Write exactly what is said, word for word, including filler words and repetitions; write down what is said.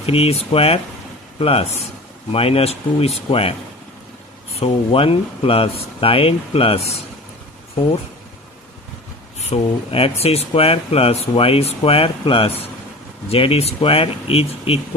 Three square plus minus two square. So one plus nine plus four. So x square plus y square plus z square is equal.